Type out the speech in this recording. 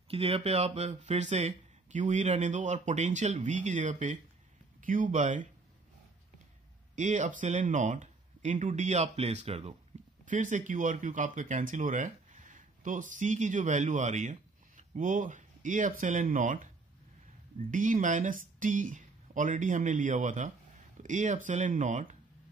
की जगह पे आप फिर से Q ही रहने दो और पोटेंशियल V की जगह पे Q by A epsilon naught into d आप प्लेस कर दो। फिर से Q और Q का आपका कैंसिल हो रहा है, तो C की जो वैल्यू आ रही है वो A epsilon naught d minus T already हमने लिया हुआ था, तो A epsilon naught.